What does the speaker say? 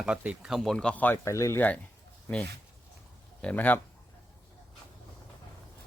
ก็ติดข้างบนก็ค่อยไปเรื่อยๆ นี่ เห็นไหมครับ